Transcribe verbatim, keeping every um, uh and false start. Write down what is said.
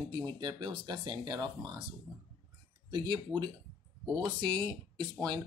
Centimetre पे उसका centre of mass होगा। तो ये पूरे ओ से इस पॉइंट।